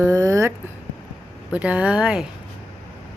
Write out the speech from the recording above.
ด เปิดเลย